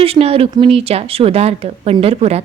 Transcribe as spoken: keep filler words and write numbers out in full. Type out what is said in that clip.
कृष्ण रुक्मिणीच्या शोधार्थ पंढरपुरात.